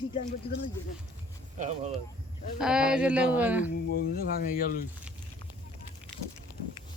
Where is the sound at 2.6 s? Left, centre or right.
Centre.